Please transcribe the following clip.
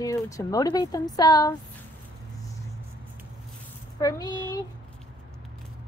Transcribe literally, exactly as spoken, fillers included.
Do to motivate themselves. For me,